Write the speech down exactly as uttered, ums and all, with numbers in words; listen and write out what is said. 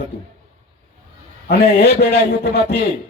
હતું અને એ બેડા યુદ્ધમાંથી.